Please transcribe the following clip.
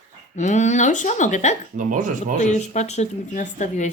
No już ja mogę, tak? No możesz, możesz. Bo tutaj już patrzę, ty mi tu nastawiłeś.